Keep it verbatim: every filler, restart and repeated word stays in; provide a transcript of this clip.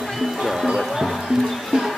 Yeah, what?